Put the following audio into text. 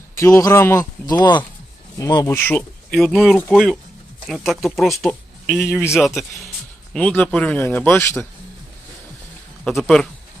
Кілограма 2, мабуть, що і одною рукою не так то просто її взяти. Ну, для порівняння, бачите? А тепер.